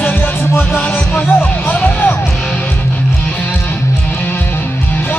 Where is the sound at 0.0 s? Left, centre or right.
Left.